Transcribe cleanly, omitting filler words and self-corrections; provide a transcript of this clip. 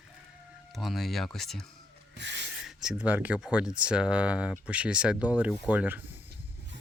Поганої якості. Ці дверки обходяться по 60 доларів колір.